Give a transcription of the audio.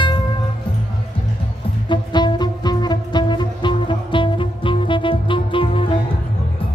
(no speech)